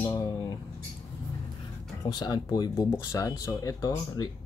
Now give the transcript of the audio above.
Ng kung saan po ibubuksan. So ito,